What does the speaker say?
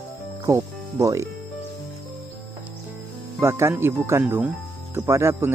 Cowboy. Bahkan ibu kandung kepada